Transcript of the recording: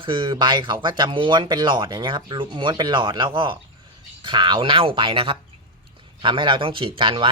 คือใบเขาก็จะม้วนเป็นหลอดอย่างเงี้ยครับม้วนเป็นหลอดแล้วก็ ขาวเน่าไปนะครับ ทำให้เราต้องฉีดกันไว้